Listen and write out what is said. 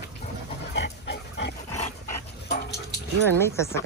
You and me,